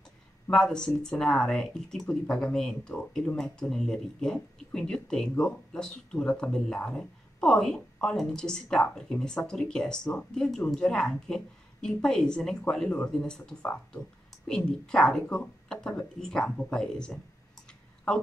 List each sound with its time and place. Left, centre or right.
0.5 s speech: centre
17.6 s clicking: centre